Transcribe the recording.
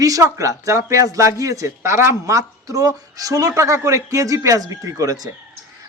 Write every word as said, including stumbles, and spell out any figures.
কৃষকরা যারা পেঁয়াজ লাগিয়েছে তারা মাত্র ষোলো টাকা করে কেজি পেঁয়াজ বিক্রি করেছে।